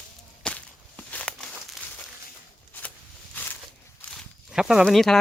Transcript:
ครับสำหรับวันนี้ทา